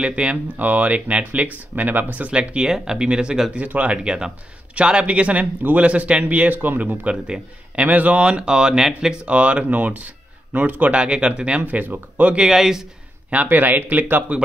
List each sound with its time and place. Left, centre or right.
0.0 s speech: right
0.6 s speech: right
3.5 s speech: right
7.1 s a man's voice: centre
7.8 s speech: right; by 9.1 s centre
9.2 s speech: right
11.6 s speech: right
12.4 s speech: centre
13.3 s speech: right